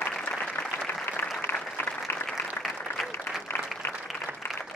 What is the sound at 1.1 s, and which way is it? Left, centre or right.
Applause, left.